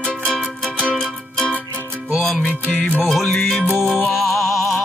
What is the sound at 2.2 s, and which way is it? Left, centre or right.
Music, centre.